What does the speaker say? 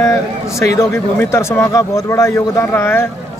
शहीदों की भूमि तरसमा का बहुत बड़ा योगदान रहा है।